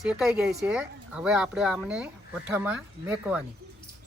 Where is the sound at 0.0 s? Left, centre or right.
Centre.